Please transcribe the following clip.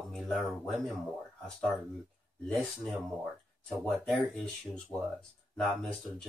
Me learn women more. I started listening more to what their issues was. Not Mr.